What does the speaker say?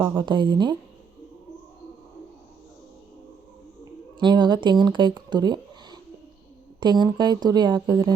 ಹಾಕೋತಾ ಇದ್ದೀನಿ. ಇವಾಗ ತೆಂಗಿನಕಾಯಿ ತುರಿ ಹಾಕಿದ್ರೆ.